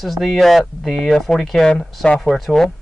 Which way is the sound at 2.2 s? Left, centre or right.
Centre.